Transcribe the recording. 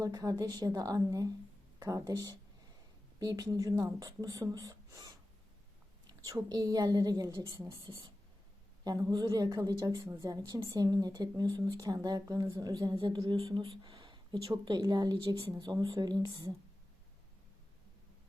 Kardeş ya da anne kardeş bir ipin ucundan tutmuşsunuz. Çok iyi yerlere geleceksiniz siz. Yani huzuru yakalayacaksınız. Yani kimseye minnet etmiyorsunuz. Kendi ayaklarınızın üzerinize duruyorsunuz. Ve çok da ilerleyeceksiniz. Onu söyleyeyim size.